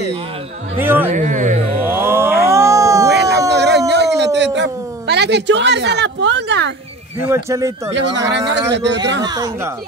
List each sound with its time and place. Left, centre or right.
0.7 s speech: centre
1.0 s speech: right
1.9 s a sound: centre
3.1 s a sound: right
7.2 s speech: centre
7.9 s speech: right
9.2 s speech: centre